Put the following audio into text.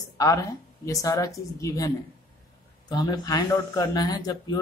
R है, ये सारा चीज़ गिवन है। तो हमें फाइंड आउट करना है जब प्योर।